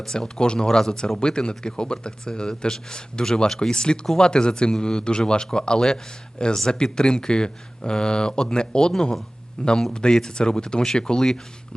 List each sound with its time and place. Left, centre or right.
0.0 s speech: centre